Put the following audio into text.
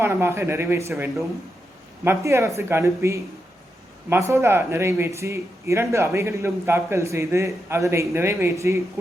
தீர்மானமாக நிறைவேற்ற வேண்டும். மத்திய அரசுக்கு அனுப்பி மசோதா நிறைவேற்றி இரண்டு அவைகளிலும் தாக்கல் செய்து அதனை நிறைவேற்றி.